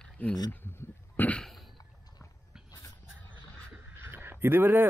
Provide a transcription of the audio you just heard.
ഇതിവരുടെ.